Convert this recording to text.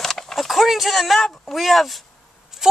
According to the map, we have